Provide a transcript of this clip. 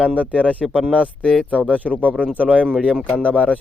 कांदा 1350 ते 1400 रुपयापर्यंत चालू आहे. मीडियम कांदा 1200.